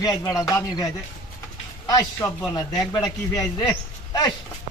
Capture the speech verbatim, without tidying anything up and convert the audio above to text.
পেঁয়াজ বেড়া, দামি পেঁয়াজ। এই সব না, দেখ বেড়া কি পেঁয়াজ রে। এই।